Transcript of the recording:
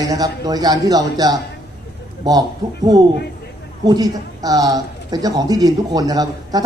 นะครับ โดยการที่เราจะ บอกทุกผู้ที่ เป็นเจ้าของที่ดินทุกคนนะครับถ้า